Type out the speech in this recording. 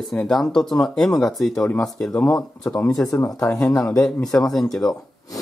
ですね、ダントツの M がついておりますけれども、ちょっとお見せするのが大変なので見せませんけど。